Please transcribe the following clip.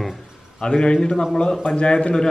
അത് കഴിഞ്ഞിട്ട് നമ്മൾ പഞ്ചായത്തിലൊരു